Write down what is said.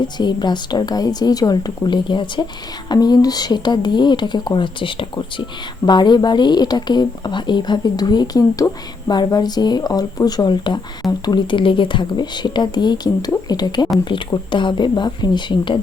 যে ব্রাশটার গায়ে যেই জলটুকু লেগে আছে আমি কিন্তু সেটা দিয়ে এটাকে করার চেষ্টা করছি। বারে বারেই এটাকে এইভাবে ধুয়ে কিন্তু বারবার যে অল্প জলটা তুলিতে লেগে থাকবে সেটা দিয়েই কিন্তু এটাকে কমপ্লিট করতে হবে বা ফিনিশিংটা।